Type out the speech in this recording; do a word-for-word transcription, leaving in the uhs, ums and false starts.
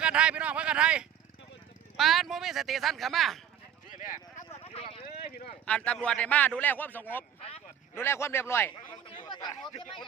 กันไทยพี่น้องพากันไทย ปานโมเมสเตชันขามา อันตำรวจได้มาดูแลความสงบ ดูแลความเรียบร้อย สงบใช่ไหม